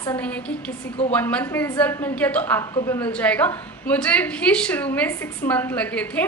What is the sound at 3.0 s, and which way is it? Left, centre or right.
A woman's voice, centre.